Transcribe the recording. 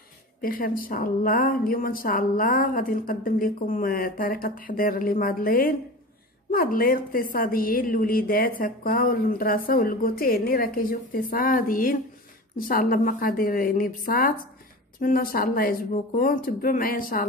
بخير ان شاء الله. اليوم ان شاء الله غادي نقدم لكم طريقه تحضير les madeleines، madeleines اقتصاديين للوليدات هكا والمدرسة وال goûter، يعني راه كيجيو اقتصاديين ان شاء الله بمقادير يعني بساط. نتمنى ان شاء الله يعجبوكم، تبعوا معايا ان شاء.